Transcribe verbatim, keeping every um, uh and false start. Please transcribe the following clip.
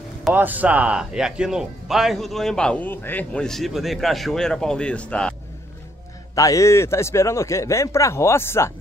Nossa, é aqui no bairro do Embaú, hein? Município de Cachoeira Paulista. Tá aí, tá esperando o quê? Vem pra roça.